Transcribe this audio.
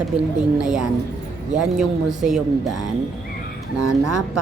Building na yan, yan yung museum dan na.